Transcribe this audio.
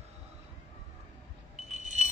(no speech)